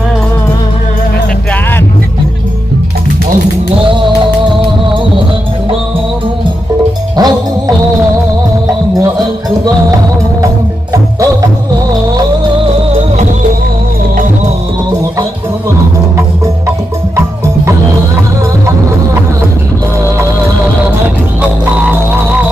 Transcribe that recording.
Kecedaan. Allahu Akbar, Allahu Akbar, Allahu Akbar. La ilaha illallah.